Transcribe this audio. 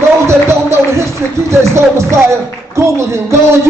Those that don't know the history of DJ Soul Messiah, Google him. Go on.